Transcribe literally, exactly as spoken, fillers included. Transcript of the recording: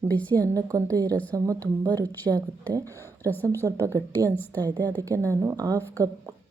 ಬಿಸಿ ಅನ್ನಕ್ಕಂತೂ ಈ ರಸಮ್ಮು ತುಂಬ ರುಚಿಯಾಗುತ್ತೆ. ರಸಮ್ ಸ್ವಲ್ಪ ಗಟ್ಟಿ ಅನಿಸ್ತಾ ಇದೆ, ಅದಕ್ಕೆ ನಾನು ಹಾಫ್ ಕಪ್.